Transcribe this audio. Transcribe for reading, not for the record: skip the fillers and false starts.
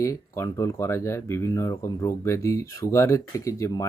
Control করা যায়। বিভিন্ন রকম রোগ ব্যাধি, সুগারের থেকে যে।